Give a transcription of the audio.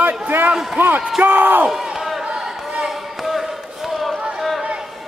Down and punch. Go!